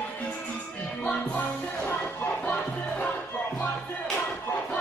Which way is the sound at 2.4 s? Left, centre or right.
Centre.